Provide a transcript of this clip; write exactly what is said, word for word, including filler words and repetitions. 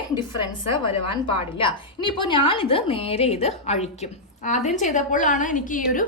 Difference വരുവാൻ പാടില്ല. ഇനിയിപ്പോൾ ഞാനിത് നേരെ ഇത് അഴിക്കും. ആദ്യം ചെയ്തപ്പോഴാണ് എനിക്ക് ഈ ഒരു